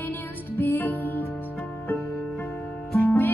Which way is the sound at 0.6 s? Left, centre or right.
Left.